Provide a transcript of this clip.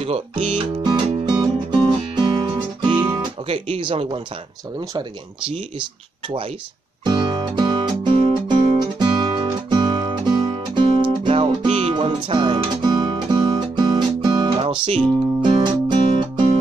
You go E, E, okay, E is only one time. So let me try it again. G is twice. Now E one time. Now C.